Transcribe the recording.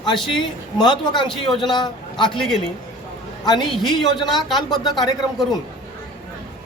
अशी महत्त्वाकांक्षी योजना आखली गेली आणि ही योजना कालबद्ध कार्यक्रम करून.